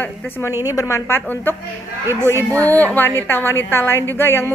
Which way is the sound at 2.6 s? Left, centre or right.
Left.